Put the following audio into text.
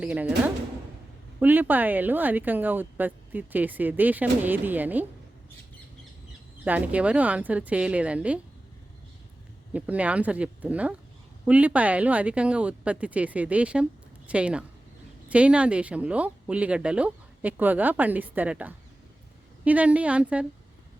అడిగిన కదా, ఉల్లిపాయలు అధికంగా ఉత్పత్తి చేసే దేశం ఏది అని. దానికి ఎవరు ఆన్సర్ చేయలేదండి. ఇప్పుడు నేను ఆన్సర్ చెప్తున్నా. ఉల్లిపాయలు అధికంగా ఉత్పత్తి చేసే దేశం చైనా. చైనా దేశంలో ఉల్లిగడ్డలు ఎక్కువగా పండిస్తారట. ఇదండి ఆన్సర్.